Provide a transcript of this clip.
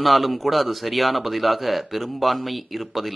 சொன்னாலும் கூட அது சரியான பதிலாக பெரும்பான்மை இருப்பதில்லை.